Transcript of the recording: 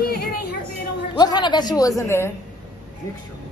It ain't hurt. It don't hurt. What kind of vegetable is in there? Mixture.